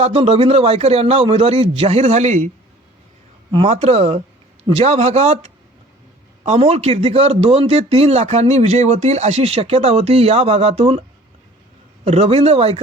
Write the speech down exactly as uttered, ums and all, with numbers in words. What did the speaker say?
भागातून रवींद्र वायकर यांना उमेदवारी जाहीर झाली. मात्र ज्या भागात अमोल कीर्तीकर दोन ते तीन लाखांनी विजयी होतील अशी शक्यता होती, या भागातून रवींद्र वायकर.